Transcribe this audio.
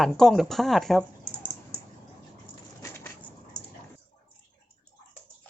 านกล้องเดี๋ยวพลาดครับ